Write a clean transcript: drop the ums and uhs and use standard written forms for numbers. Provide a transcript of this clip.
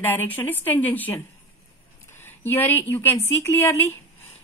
Direction is tangential. Here you can see clearly.